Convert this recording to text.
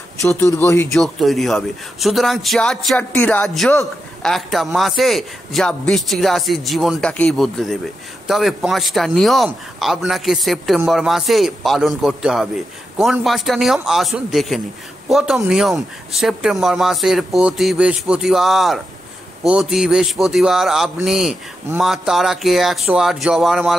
চতুর্গ্রহী যোগ তৈরি হবে। সুতরাং চারটি রাজযোগ একটা মাসে, যা বৃশ্চিক রাশির জীবনটাকেই বদলে দেবে। তবে 5টা নিয়ম আপনাকে সেপ্টেম্বর মাসে পালন করতে হবে। কোন 5টা নিয়ম আসুন দেখে নিই। প্রথম নিয়ম, সেপ্টেম্বর মাসের প্রতি বৃহস্পতিবার আপনি মা তারাকে 108 জবার মালা।